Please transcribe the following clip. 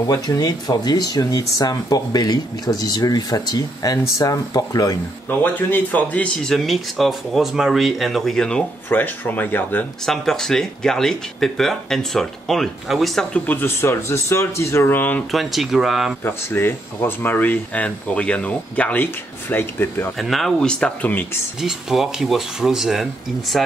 What you need for this, you need some pork belly because it's very fatty and some pork loin. Now what you need for this is a mix of rosemary and oregano, fresh from my garden, some parsley, garlic, pepper and salt only. I will start to put the salt. The salt is around 20 grams parsley, rosemary and oregano, garlic, flake pepper. And now we start to mix. This pork, it was frozen inside.